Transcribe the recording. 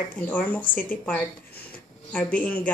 And Ormoc City Park are being